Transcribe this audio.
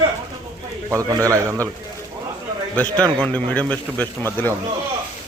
11,500. Best అనుకోండి, medium best, best మధ్యలో ఉంది.